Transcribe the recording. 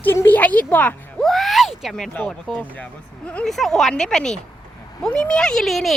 กินเบียร์อีกบ่ว้ายจะแม่นโปดโพ กินยาบ่สู มีสะอ่อนได้ปะนี่บ่มีเมียอีหลีนี่